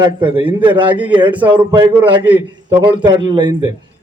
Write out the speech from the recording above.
ಆಗ್ತಾ ಇದೆ. ಹಿಂದೆ ರಾಗಿಗೆ 2000 ರೂಪಾಯಿಗೂ ರಾಗಿ ತಗೊಳ್ತಾ ಇರಲಿಲ್ಲ ಹಿಂದೆ.